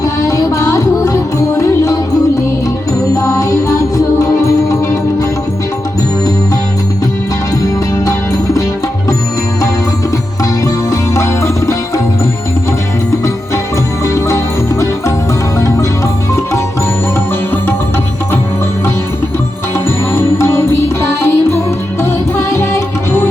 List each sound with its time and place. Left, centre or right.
0.0 s music: left
3.2 s music: left
11.1 s music: left
14.0 s music: left
20.1 s music: left